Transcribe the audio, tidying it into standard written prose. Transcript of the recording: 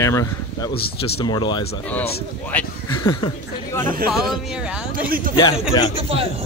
Camera. That was just immortalize that face. Oh, what? So do you want to follow me around? Yeah.